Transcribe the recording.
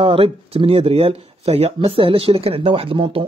8 ريال، فهي ما سهلاش الا كان عندنا واحد ال montant.